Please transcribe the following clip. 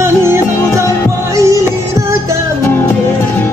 你都在怀里的感觉。